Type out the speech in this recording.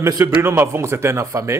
Monsieur Bruno Mavungu, c'est un affamé.